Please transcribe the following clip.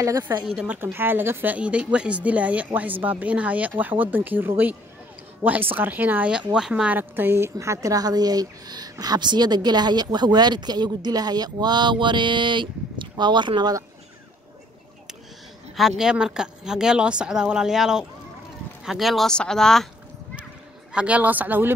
Laga faa'iiday marka? Maxaa laga faa'iiday? Wax isdilaaya, wax isbaabi'inahaya, wax wadankii rogay, wax isqarxinaya, wax maaragtay, maxaa tirahdayay, xabsiyada gelahaya, wax waaridka iyagu dilahaya. Waa wareey, waa war nabada. Xagee marka, xagee loo socdaa walaalayaalow? Xagee loo socdaa? Xagee loo socdaa weli?